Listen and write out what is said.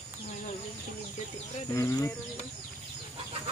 Mayroon din kinibati, brad. Meron na.